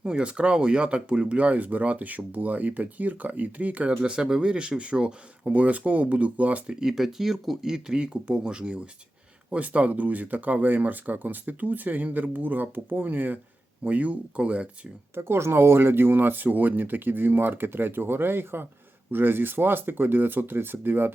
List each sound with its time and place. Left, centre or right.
0.0 s speech: right
6.7 s speech: centre; by 14.7 s right
15.1 s speech: right